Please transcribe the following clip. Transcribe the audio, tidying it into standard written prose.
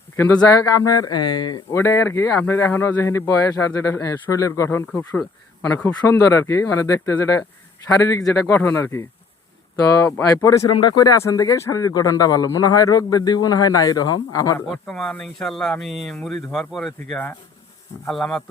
কিন্তু যাই হোক, আপনার ওটাই আর কি, আপনার এখনো যেখানে বয়স আর যেটা শরীরের গঠন খুব মানে খুব সুন্দর আর কি, মানে দেখতে যেটা শারীরিক যেটা গঠন আর কি। তো এই পরিশ্রমটা করে আছেন দেখে শারীরিক গঠনটা ভালো মনে হয়, রোগ ব্যাধি মনে হয় না এরকম আমার। বর্তমান ইনশাল্লাহ আমি মুরিদ হওয়ার পরে থেকে আল্লামা।